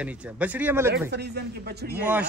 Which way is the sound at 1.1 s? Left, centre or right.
Right.